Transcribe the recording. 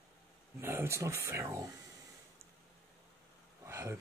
No, it's not feral. I hope.